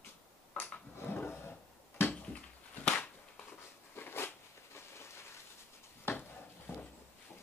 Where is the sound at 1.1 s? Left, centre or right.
Left.